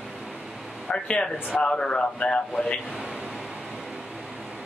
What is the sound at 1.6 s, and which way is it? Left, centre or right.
Speech, centre.